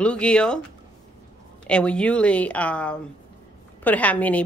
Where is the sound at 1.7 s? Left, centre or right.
Centre.